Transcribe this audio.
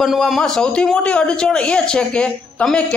બનવામાં સૌથી મોટી અડચણ એ છે કે તમે.